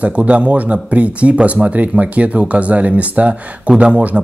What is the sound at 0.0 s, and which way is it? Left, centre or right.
Speech, right.